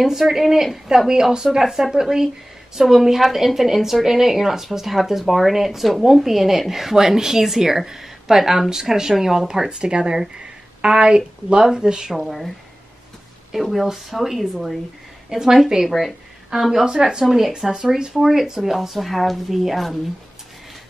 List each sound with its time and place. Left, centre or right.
0.0 s a woman's voice: centre
9.7 s speech: right
13.5 s speech: centre
15.2 s a woman's voice: centre
15.9 s speech: centre
16.8 s a woman's voice: centre